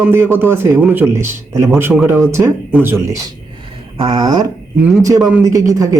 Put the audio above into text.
বাম দিকে কত আছে? 39, তাহলে ভর সংখ্যাটা হচ্ছে 39। আর নিচে বাম দিকে কি থাকে?